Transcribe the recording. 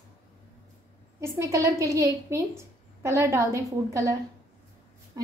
इसमें कलर के लिए 1 पिंच कलर डाल दें, फूड कलर।